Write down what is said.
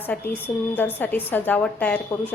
साठी सुंदरसाठी सजावट तयार करू.